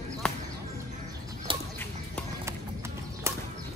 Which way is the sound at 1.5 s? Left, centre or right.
Centre.